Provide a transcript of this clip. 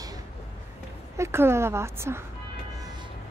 Ecco la Lavazza.